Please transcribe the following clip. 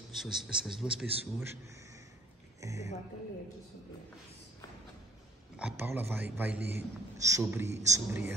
Essas duas pessoas. Eu vou até ler aqui sobre elas. A Paula vai ler sobre